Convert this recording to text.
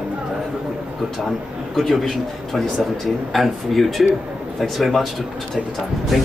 And have a good time. Good Eurovision 2017. And for you too. Thanks very much to take the time. Thank